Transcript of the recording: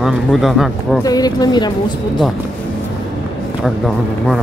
Nam bude onako. Da i reklamiramo usput. Da. Tako da ono, moram.